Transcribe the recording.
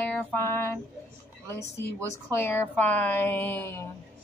Clarifying. Let's see what's clarifying.